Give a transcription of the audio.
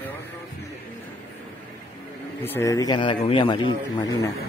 Y se dedican a la comida marina.